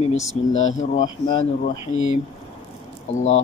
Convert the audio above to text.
بسم الله الرحمن الرحيم.